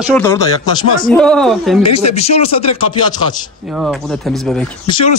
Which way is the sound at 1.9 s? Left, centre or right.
Centre.